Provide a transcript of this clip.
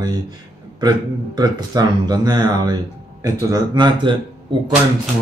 Ali pretpostavljam da ne, ali eto da znate u kojem smo.